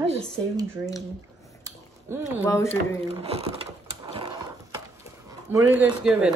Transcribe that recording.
I had the same dream. What was your dream? What do you guys give it?